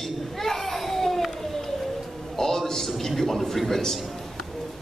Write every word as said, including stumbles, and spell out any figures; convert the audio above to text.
All this is to keep you on the frequency.